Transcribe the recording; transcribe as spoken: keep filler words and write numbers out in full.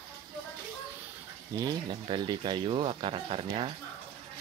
Ini nempel di kayu akar-akarnya.